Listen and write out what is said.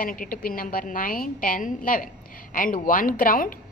Connected to pin number 9, 10, 11 and one ground.